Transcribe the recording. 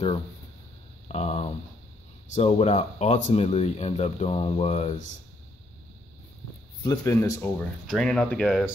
Through. So what I ultimately ended up doing was flipping this over, draining out the gas.